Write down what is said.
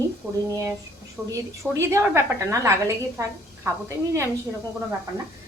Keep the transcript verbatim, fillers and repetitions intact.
করে নিয়ে সরিয়ে সরিয়ে দেওয়ার ব্যাপারটা না, লাগা লেগে থাক, খাবো তো এমনি আমি, সেরকম কোনো ব্যাপার না।